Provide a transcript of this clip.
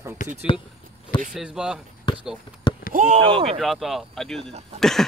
From 2-2. It's his ball. Let's go. You get dropped off. I do this.